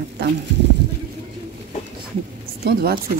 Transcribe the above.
Там 120.